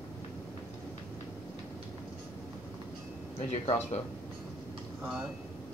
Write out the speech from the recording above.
Made you a crossbow. Alright.